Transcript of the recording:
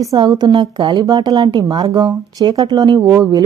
సాగుతున్న కాలిబాటలాంటి మార్గం చీకట్లోని ఓ.